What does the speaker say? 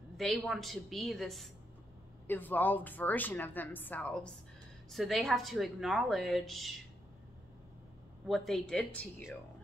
They want to be this evolved version of themselves. So they have to acknowledge what they did to you.